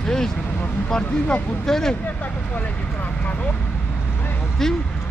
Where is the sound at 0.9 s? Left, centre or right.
Left.